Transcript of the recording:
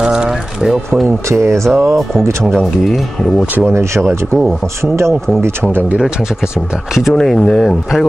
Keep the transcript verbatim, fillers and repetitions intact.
에어포인트에서 공기청정기 요거 지원해 주셔가지고 순정 공기청정기를 장착했습니다. 기존에 있는 팔.